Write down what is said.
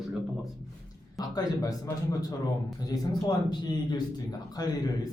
불렸던 것 같습니다. 아까 이제 말씀하신 것처럼 굉장히 생소한 픽일 수도 있는 아칼리를.